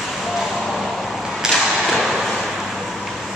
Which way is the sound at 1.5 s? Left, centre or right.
Centre.